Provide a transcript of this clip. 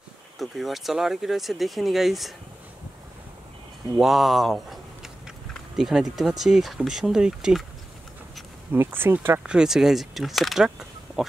তো ভিউয়ার্স, চলো আর কি রয়েছে দেখে নি গাইজ। ওয়াও, এখানে দেখতে পাচ্ছি খুবই সুন্দর একটি মিক্সিং ট্রাক রয়েছে গাইজ, একটি মিক্সার ট্রাক।